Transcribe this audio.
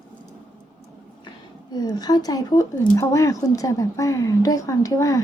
เข้าใจผู้อื่น เพราะว่าคุณจะแบบว่าด้วยความที่ว่า